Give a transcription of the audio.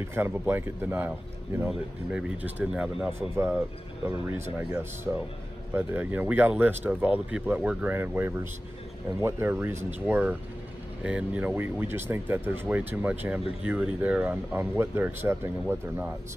Kind of a blanket denial, you know, that maybe he just didn't have enough of a reason, I guess. So, but, you know, we got a list of all the people that were granted waivers and what their reasons were. And, you know, we just think that there's way too much ambiguity there on what they're accepting and what they're not.